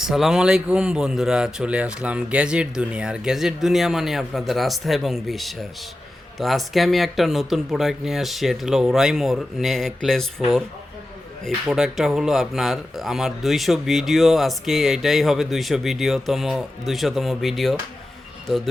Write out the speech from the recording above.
সালাম আলাইকুম বন্ধুরা, চলে আসলাম গ্যাজেট দুনিয়ার। গ্যাজেট দুনিয়া মানে আপনাদের আস্থা এবং বিশ্বাস। তো আজকে আমি একটা নতুন প্রোডাক্ট নিয়ে আসছি, এটা হলো ওরাইমোর নেকলেস 4। এই প্রোডাক্টটা হলো আপনার আমার 200 ভিডিও, আজকে এটাই হবে 200তম ভিডিও। তো।